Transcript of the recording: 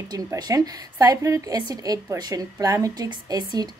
18%, sulphuric acid 8%, palmitic acid।